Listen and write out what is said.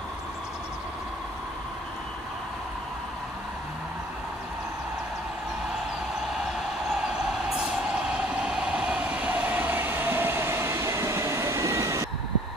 (no speech)